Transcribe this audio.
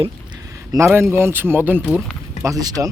Narayanganj Madanpur bus stand.